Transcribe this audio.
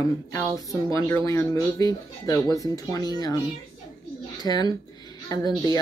Alice in Wonderland movie that was in 2010, and then the